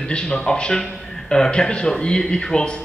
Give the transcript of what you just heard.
Additional option, capital E equals